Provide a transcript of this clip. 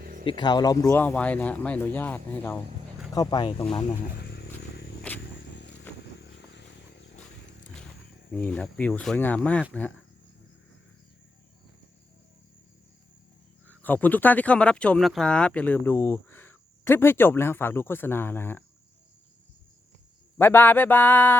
ที่เขาล้อมรั้วเอาไว้นะฮะไม่อนุญาตให้เราเข้าไปตรงนั้นนะฮะ นี่นะวิวสวยงามมากนะฮะ ขอบคุณทุกท่านที่เข้ามารับชมนะครับ อย่าลืมดู คลิปให้จบนะฮะฝากดูโฆษณานะฮะ bye bye bye bye.